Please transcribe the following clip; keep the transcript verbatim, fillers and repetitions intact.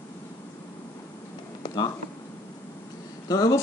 Tá? Então eu vou